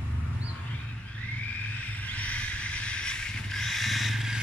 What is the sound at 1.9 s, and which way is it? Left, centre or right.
Vehicle, centre.